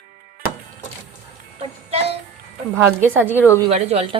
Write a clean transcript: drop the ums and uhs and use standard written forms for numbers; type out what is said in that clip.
ভাগ্যেস আজকে রবিবারে জলটা।